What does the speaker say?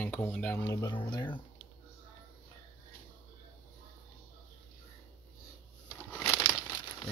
And cooling down a little bit over there.